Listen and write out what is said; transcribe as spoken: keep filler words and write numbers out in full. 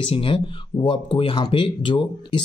है वो आपको यहाँ पे जो इस।